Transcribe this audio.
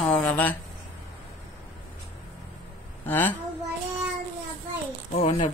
Hogala. Ha? Oh, ne.